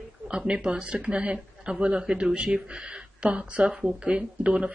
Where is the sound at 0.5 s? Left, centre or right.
Right.